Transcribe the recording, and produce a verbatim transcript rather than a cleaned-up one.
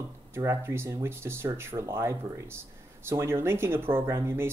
directories in which to search for libraries. So when you're linking a program, you may